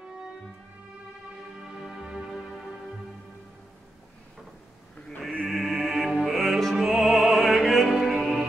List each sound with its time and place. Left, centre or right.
1.6 s music: centre
2.3 s music: centre
5.5 s music: centre